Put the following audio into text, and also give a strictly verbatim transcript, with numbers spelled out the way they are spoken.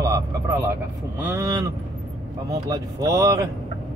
Lá, fica pra lá, fica fumando, com a mão pro lado de fora.